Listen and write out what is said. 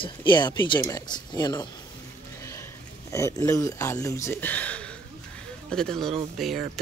Yeah, PJ Maxx, you know. I lose it. Look at the little bear.